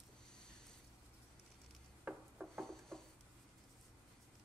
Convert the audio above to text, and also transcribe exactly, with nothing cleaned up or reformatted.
(no speech)